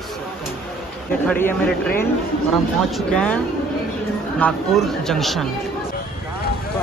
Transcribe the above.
ये खड़ी है मेरी ट्रेन और हम पहुंच चुके हैं नागपुर जंक्शन। तो।